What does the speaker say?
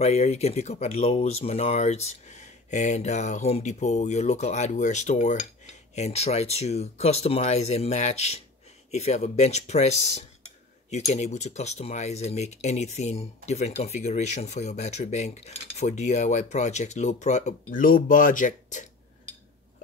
Right here, you can pick up at Lowe's, Menards, and Home Depot, your local hardware store, and try to customize and match. If you have a bench press, you can able to customize and make anything different configuration for your battery bank for DIY projects, low budget.